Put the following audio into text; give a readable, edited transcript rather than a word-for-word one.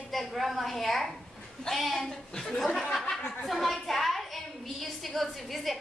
The grandma hair. And okay, so my dad and we used to go to visit.